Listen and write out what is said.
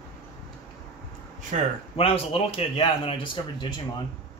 Sure. When I was a little kid, yeah, and then I discovered Digimon.